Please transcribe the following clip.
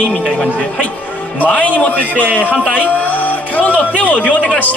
みたいな感じで、はい、前に持ってって反対。今度手を両手から下。